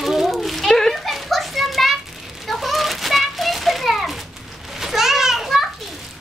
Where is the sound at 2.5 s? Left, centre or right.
Centre.